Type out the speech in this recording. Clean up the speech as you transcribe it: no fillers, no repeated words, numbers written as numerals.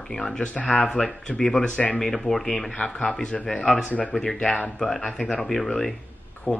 Working on, just to have, like, to be able to say I made a board game and have copies of it, obviously like with your dad, but I think that'll be a really cool